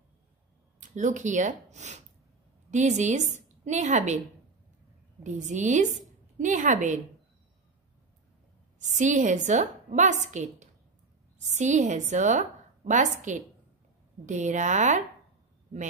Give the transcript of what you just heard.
Look here. This is Nehaben. This is Nehaben. She has a basket. She has a basket. There are